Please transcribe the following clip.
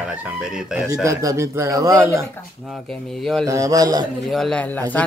La chamberita, ya Aquí está también Tragabala. No, que mi Dios, Tragabala. Mi Dios la Aquí.